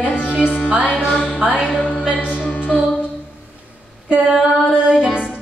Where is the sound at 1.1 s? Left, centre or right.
Left.